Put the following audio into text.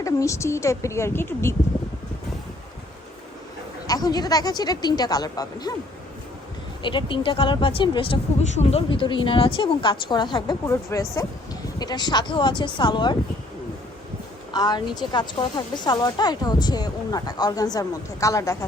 এটা মিষ্টি টাইপেরই আর কি, একটু ডিপ। এখন যেটা দেখাচ্ছি এটা তিনটা কালার পাবেন। হ্যাঁ, এটা তিনটা কালার পাচ্ছেন। ড্রেসটা খুবই সুন্দর, ভিতরে ইনার আছে এবং কাজ করা থাকবে পুরো ড্রেসে। এটার সাথেও আছে সালোয়ার, আর নিচে কাজ করা থাকবে সালোয়ারটা। এটা হচ্ছে ওড়নাটা অর্গানজার মধ্যে, কালার দেখা।